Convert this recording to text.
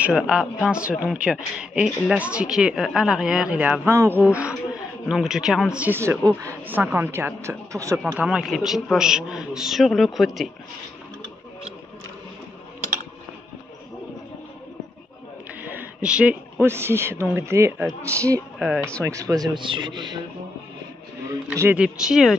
À pince donc élastiqué à l'arrière, il est à 20 €, donc du 46 au 54 pour ce pantalon avec les petites poches sur le côté. J'ai aussi donc des petits, sont exposés au-dessus. J'ai des petits